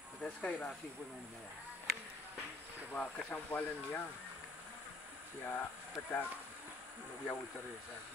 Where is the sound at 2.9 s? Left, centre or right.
Left.